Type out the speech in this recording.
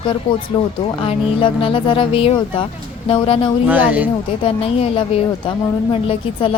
लवकर पोचलो होतो आणि लग्नाला जरा वेळ होता. नवरा नवरीही आले नव्हते, त्यांनाही यायला वेळ होता, म्हणून म्हटलं की चला.